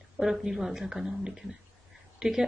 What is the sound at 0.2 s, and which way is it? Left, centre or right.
Speech, centre.